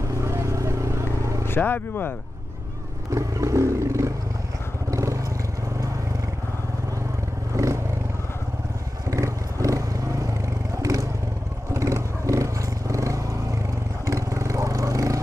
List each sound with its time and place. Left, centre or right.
0.2 s vehicle: right
1.5 s speech: left
3.1 s roaring cats: right
4.9 s vehicle: right
7.5 s vehicle: right
9.1 s vehicle: right